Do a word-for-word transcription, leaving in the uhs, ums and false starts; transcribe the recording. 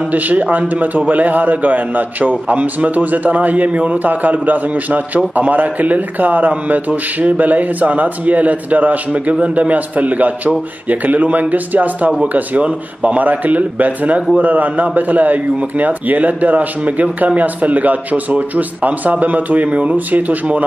ሺህ አንድ መቶ በላይ አረጋውያን ናቸው። አምስት መቶ ዘጠና የሚሆኑት አካል ጉዳተኞች ናቸው። አማራ ክልል ከአራት መቶ ሺህ በላይ ህጻናት የዕለት ደራሽ ምግብ እንደሚያስፈልጋቸው የክልሉ መንግስት ያስታወቀ ሲሆን፣ በአማራ ክልል በትህነግ ወረራና በተለያዩ ምክንያት የዕለት ደራሽ ምግብ ከሚያስፈልጋቸው ሰዎች ውስጥ ሃምሳ በመቶ የሚሆኑ ሴቶች መሆናቸው።